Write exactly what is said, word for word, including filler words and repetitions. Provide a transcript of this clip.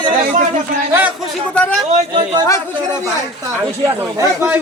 খুশি কোথায় রে? খুশি। খুশি।